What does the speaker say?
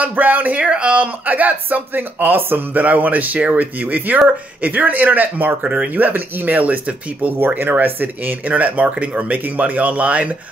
Brown here. I got something awesome that I want to share with you. If you're an internet marketer and you have an email list of people who are interested in internet marketing or making money online,